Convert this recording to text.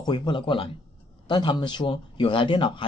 恢复了过来，但他们说有台电脑还。